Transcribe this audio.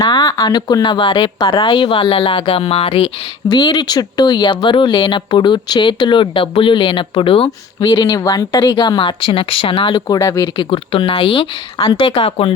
నా అనుకున్న వారే పరాయి వాళ్ళలాగా మారి వీరి చుట్టూ ఎవ్వరూ లేనప్పుడు, చేతిలో డబ్బులు లేనప్పుడు వీరిని ఒంటరిగా మార్చిన క్షణాలు కూడా వీరికి గుర్తున్నాయి. అంతేకాకుండా.